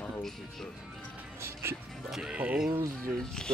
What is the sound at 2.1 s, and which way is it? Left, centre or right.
Speech, centre.